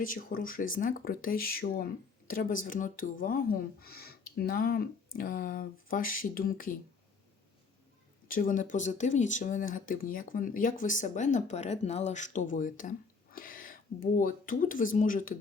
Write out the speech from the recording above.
Речі, хороший знак про те, що треба звернути увагу на ваші думки. Чи вони позитивні, чи вони негативні, як ви себе наперед налаштовуєте. Бо тут ви зможете.